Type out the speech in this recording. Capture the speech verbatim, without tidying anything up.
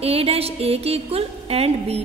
A dash A के equal and B.